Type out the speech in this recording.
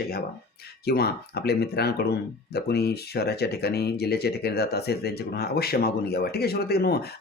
घ्यावा किंवा आपल्या मित्रांकडून जर कोणी शहराच्या ठिकाणी, जिल्ह्याच्या ठिकाणी जात असेल, त्यांच्याकडून हा अवश्य मागून घ्यावा. ठीक आहे श्रोतेनो.